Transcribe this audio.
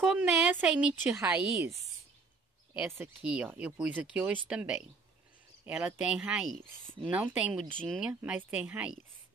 Começa a emitir raiz. Essa aqui, ó, eu pus aqui hoje também. Ela tem raiz. Não tem mudinha, mas tem raiz.